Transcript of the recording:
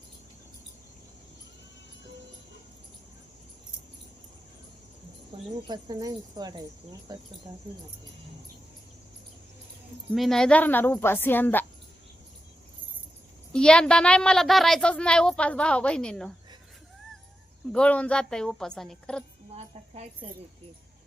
पण उपास नाही सोडायचं, उपास धरून आपण. मी नाही धरणार उपास यंदा. यंदा नाही, मला धरायचाच नाही उपास भावा बहिणींनो. गळून जातय उपासाने खरंच. मग आता काय करेल?